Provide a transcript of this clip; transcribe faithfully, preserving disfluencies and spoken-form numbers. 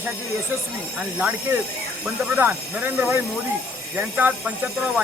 देशाचे यशस्वी आणि लाडके पंतप्रधान नरेंद्रभाई मोदी यांचा आज पंच्याहत्तरावा.